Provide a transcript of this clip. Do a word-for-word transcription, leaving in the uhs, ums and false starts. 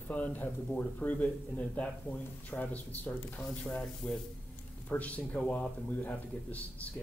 Fund, have the board approve it, and then at that point, Travis would start the contract with the purchasing co-op, and we would have to get this scheduled.